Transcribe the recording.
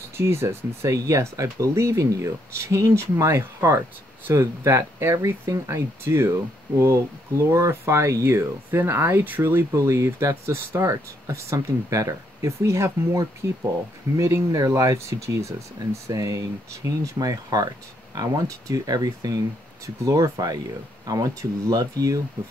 Jesus and say, yes, I believe in you. Change my heart so that everything I do will glorify you, then I truly believe that's the start of something better. If we have more people committing their lives to Jesus and saying, change my heart, I want to do everything to glorify you. I want to love you with